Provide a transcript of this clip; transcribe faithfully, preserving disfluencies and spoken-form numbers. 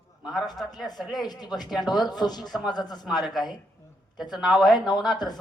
महाराष्ट्रातल्या सगळ्या S T bus स्टँडवर शोषित समाजाचं स्मारक आहे. त्याचं नाव आहे नवनाथ रस.